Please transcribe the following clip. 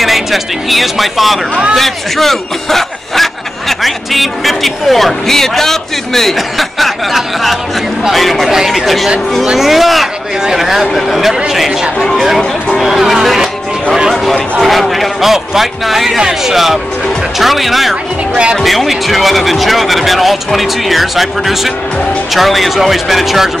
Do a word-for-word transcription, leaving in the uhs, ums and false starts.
N A testing. He is my father. That's true. nineteen fifty-four. He adopted me. How you doing, my friend? Give me a kiss. It's gonna happen. Never change. You and me. All right, buddy. We got, we got, oh, Fight Night is, uh, Charlie and I are the only two other than Joe that have been all twenty-two years. I produce it. Charlie has always been in charge of